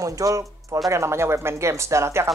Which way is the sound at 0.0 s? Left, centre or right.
Right.